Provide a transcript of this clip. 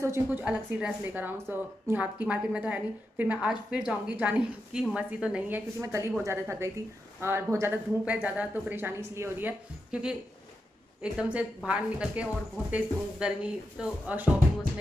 सोची कुछ अलग सी ड्रेस लेकर आऊँ, तो यहाँ की मार्केट में तो है नहीं। फिर मैं आज फिर जाऊँगी, जाने की हिम्मत सी तो नहीं है क्योंकि मैं कल ही बहुत ज़्यादा थक गई थी और बहुत ज़्यादा धूप है ज़्यादा, तो परेशानी इसलिए हो रही है क्योंकि एकदम से बाहर निकल के और बहुत तेज़ धूप, गर्मी, तो शॉपिंग उसमें।